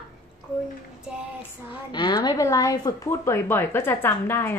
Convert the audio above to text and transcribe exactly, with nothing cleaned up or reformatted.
กุนแจซอน อ่าไม่เป็นไรฝึกพูดบ่อยๆ ก็จะจำได้นะ